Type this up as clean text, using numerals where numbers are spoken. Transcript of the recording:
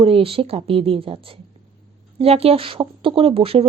করে এসে কাঁপিয়ে দিয়ে যাচ্ছে। জাকিয়া শক্ত করে বসে।